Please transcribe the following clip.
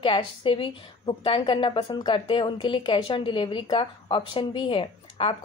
Cash से भी भुगतान करना पसंद करते हैं उनके लिए cash on delivery का ऑप्शन भी है। आपको।